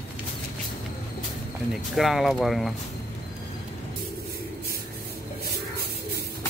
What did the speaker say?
நிற்கிறாங்களா பாருங்களேன்.